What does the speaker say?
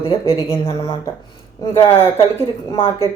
కొద్దిగా పెరిగిందనమాట. ఇంకా కలికిరి మార్కెట్.